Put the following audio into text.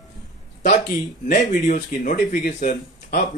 ताकि नए वीडियोस की नोटिफिकेशन आप।